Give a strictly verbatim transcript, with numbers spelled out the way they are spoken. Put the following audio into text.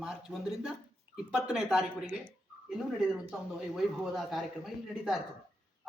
March ಒಂದರಿಂದ ಇಪ್ಪತ್ತನೇ ತಾರೀಕುವರೆಗೆ ಎಲ್ಲೂ ನಡೆದಿರುವಂಥ ಒಂದು ವೈಭವದ ಕಾರ್ಯಕ್ರಮ ಇಲ್ಲಿ ನಡೀತಾ ಇರ್ತದೆ.